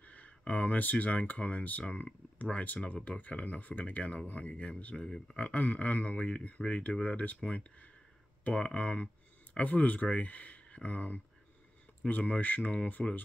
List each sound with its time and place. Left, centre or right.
0.0 s speech: left
5.0 s speech: left